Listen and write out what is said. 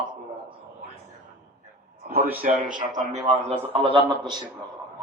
ফরিস্তার সাথে আল্লাহ জান্নাত নসিব।